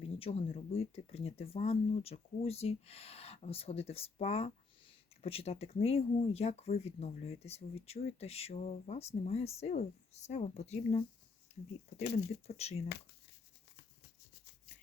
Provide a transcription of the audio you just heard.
Нічого не робити, прийняти ванну, джакузі, сходити в спа, почитати книгу. Як ви відновлюєтесь? Ви відчуєте, що у вас немає сили, все, вам потрібен відпочинок.